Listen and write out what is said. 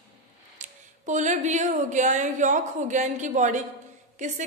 Polar bear हो गया या यॉक हो गया, इनकी बॉडी किससे?